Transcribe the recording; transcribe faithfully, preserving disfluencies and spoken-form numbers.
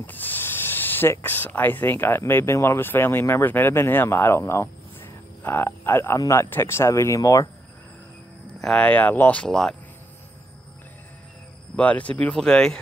six, I think. It may have been one of his family members, may have been him, I don't know. I, I, I'm not tech savvy anymore. I uh, lost a lot. But it's a beautiful day.